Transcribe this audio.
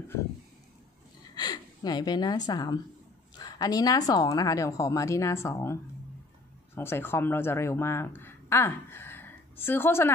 ไงไปหน้า3อันนี้หน้า2นะคะ เดี๋ยวขอมาที่หน้า2สงสัยคอมเราจะเร็วมาก อ่ะ ซื้อโฆษณา